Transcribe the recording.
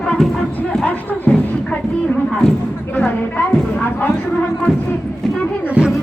বহন করছে অষ্টম শ্রেণীর শিক্ষার্থী রিহান। এবারের প্যারেডে আজ অংশগ্রহণ করছে বিভিন্ন শ্রেণীর।